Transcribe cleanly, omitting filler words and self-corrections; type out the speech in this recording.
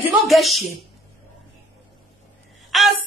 You no get shame. As